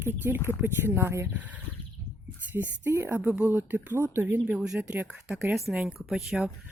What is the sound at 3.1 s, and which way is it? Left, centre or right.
Speech, centre.